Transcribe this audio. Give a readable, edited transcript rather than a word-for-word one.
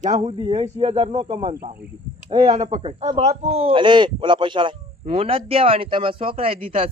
જ્યાં સુધી 80,000 નો કમાન ત્યાં સુધી. એ આને પકડ. બાપુ. અલે, ઓલા પૈસા લાય. હું નથી દેવાની, તમારા છોકરાએ દીધા.